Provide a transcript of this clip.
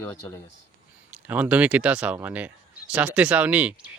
চলে গেছে। এখন তুমি কিতা চাও, মানে শাস্তি চাও নি?